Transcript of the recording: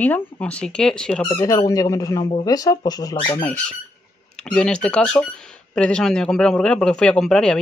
Así que si os apetece algún día comeros una hamburguesa, pues os la coméis. Yo en este caso, precisamente me compré la hamburguesa porque fui a comprar y había.